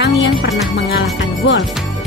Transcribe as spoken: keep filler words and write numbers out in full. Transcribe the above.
Yang pernah mengalahkan Wolf.